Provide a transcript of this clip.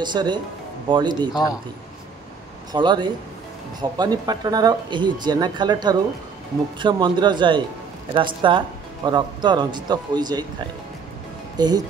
ଉଦ୍ଦେଶ୍ୟରେ ବଳି ଦେଇଥାନ୍ତି। ଫଳରେ ଭବାନୀପାଟଣାର ଏହି ଜେନାଖାଲଠାରୁ ମୁଖ୍ୟ ମନ୍ଦିର ଯାଏ ରାସ୍ତା ରକ୍ତ ରଞ୍ଜିତ ହୋଇଯାଇଥାଏ। ଏହି।